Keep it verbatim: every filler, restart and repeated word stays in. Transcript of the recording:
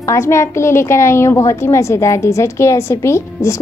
आज मैं आपके लिए लेकर आई हूँ बहुत ही मज़ेदार डिज़र्ट की रेसिपी, जिसमें।